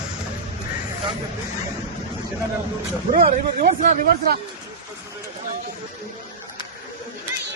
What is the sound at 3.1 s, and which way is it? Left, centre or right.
Speech, right.